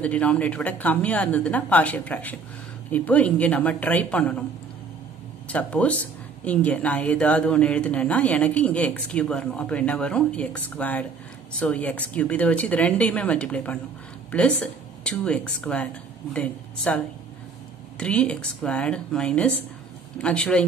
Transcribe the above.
Denominator விட கம்மியாக இருந்ததுன்னா பார்ஷியல் ஃப்ராக்ஷன். இப்போ இங்கே நம்ம ட்ரை பண்ணணும். சப்போஸ் இங்கே நான் ஏதாவது ஒன்று எழுதுனேன்னா எனக்கு இங்கே எக்ஸ் கியூப் வரணும். அப்போ என்ன வரும்? X squared. So x cube இதை வச்சு இது ரெண்டையுமே மல்டிப்ளை பண்ணணும். Plus 2x squared, then sorry, 3x squared minus ஆக்சுவலாக.